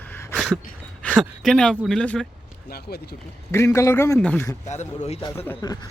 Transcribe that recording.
કેને આપું, નિલેશભાઈ? નાખું હતી છૂટું. ગ્રીન કલર ગમે ને તમને? તારે રોહિત ચાલશે તારે.